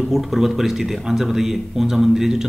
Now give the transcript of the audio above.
चंद्रकूट पर्वत पर स्थित है? आंसर बताइए, कौन सा मंदिर है जो